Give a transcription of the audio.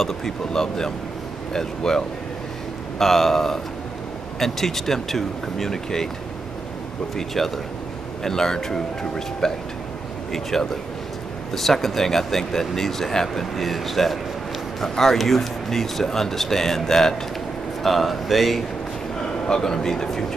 Other people love them as well. And teach them to communicate with each other and learn to respect each other. The second thing I think that needs to happen is that our youth needs to understand that they are going to be the future.